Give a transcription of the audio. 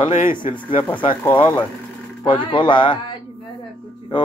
Falei, se eles quiserem passar cola, pode colar. É verdade, né?